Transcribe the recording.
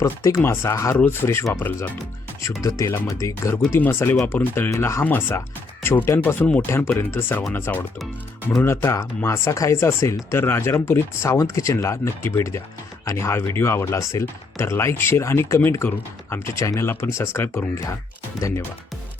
प्रत्येक मासा हा रोज फ्रेश वापरला जातो. शुद्ध तेलामध्ये घरगुती मसाले वापरून तळलेला हा मासा छोट्यांपासून मोठ्यांपर्यंत सर्वांनाच आवडतो. म्हणून आता मासा खायचा असेल तर राजारामपुरीत सावंत किचनला नक्की भेट द्या. आणि हा व्हिडिओ आवडला असेल तर लाईक, शेअर आणि कमेंट करून आमच्या चॅनलला पण सबस्क्राईब करून घ्या. धन्यवाद.